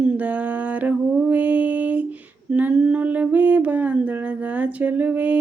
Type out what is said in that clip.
ಮಂದಾರ ಹೂವೇ ನನ್ನೊಲವೇ ಬಾಂದಳದ ಚೆಲುವೆ.